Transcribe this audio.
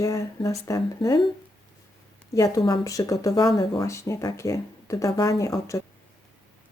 Następnym. Ja tu mam przygotowane właśnie takie dodawanie oczek.